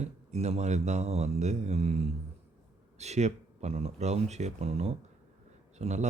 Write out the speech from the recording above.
இந்த மாதிரி தான் வந்து ஷேப் பண்ணணும், ரவுண்ட் ஷேப் பண்ணணும். ஸோ நல்லா.